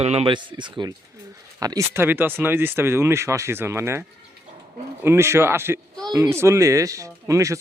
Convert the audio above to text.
নম্বর school. আর স্থাপিত আছে না, ওই যে স্থাপিত 1980 জন, মানে 1980 40, 1900।